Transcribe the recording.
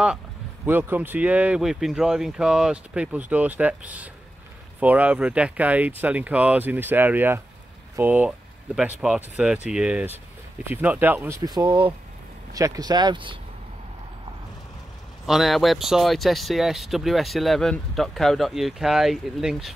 We'll come to you. We've been driving cars to people's doorsteps for over a decade, selling cars in this area for the best part of 30 years. If you've not dealt with us before, check us out on our website, scsws11.co.uk. It links